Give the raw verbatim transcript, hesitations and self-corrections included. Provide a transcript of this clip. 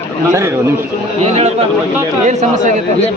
ಸರಿ, ಒಂದು ನಿಮಿಷ. ಏನ್ ಹೇಳಪ್ಪ, ಏನ್ ಸಮಸ್ಯೆ ಆಗೈತೆ?